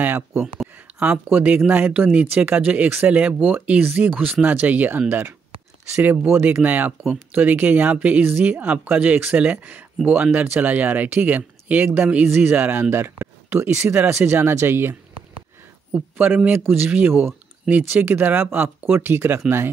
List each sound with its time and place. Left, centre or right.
0.0 s a sound: right
1.3 s speech: right
6.6 s speech: right
15.9 s a man's voice: right